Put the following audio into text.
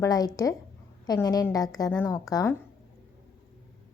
സിമ്പിളായിട്ട് എങ്ങനെ ഉണ്ടാക്കുകയെന്ന് നോക്കാം.